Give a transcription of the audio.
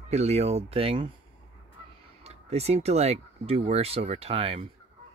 Piddly old thing. They seem to like do worse over time.